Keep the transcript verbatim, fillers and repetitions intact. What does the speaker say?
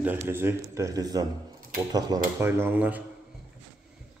Dəhlizi, dəhlizdən otaqlara paylanılır.